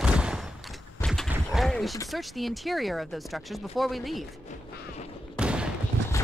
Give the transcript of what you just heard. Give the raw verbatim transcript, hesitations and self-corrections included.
We should search the interior of those structures before we leave.